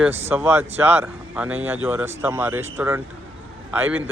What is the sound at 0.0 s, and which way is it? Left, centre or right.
A man's voice, centre.